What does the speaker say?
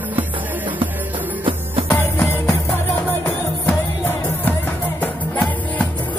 Nerede paralarım söyle söyle. Nerede?